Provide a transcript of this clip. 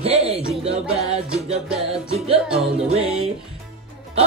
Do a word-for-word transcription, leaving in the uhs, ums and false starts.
Hey, jingle bell, jingle bell, jingle all the way.